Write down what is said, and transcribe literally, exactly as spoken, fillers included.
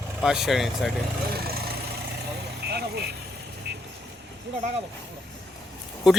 पाच शेळ्यांसाठी. कुठली?